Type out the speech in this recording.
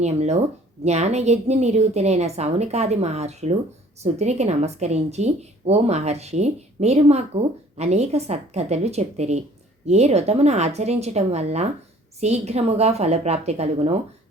జ్ఞానయజ్ఞ నిరూతులైన శౌనకాది మహర్షులు సుతునికి నమస్కరించి, ఓ మహర్షి, మీరు మాకు అనేక సత్కథలు చెప్తిరి. ఏ వ్రతమును ఆచరించటం వల్ల శీఘ్రముగా ఫలప్రాప్తి కలుగునో